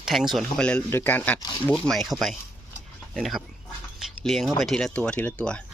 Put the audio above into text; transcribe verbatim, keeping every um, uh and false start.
แทงสวนเข้าไปเลยโดยการอัดบูชใหม่เข้าไป นี่นะครับ เรียงเข้าไปทีละตัวทีละตัว